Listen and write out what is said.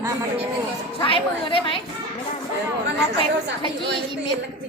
ใช้มือได้ไหม เอาไปขยี้อีเม็ด